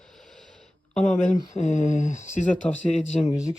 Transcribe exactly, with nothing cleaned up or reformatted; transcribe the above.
Ama benim e, size tavsiye edeceğim gözlük.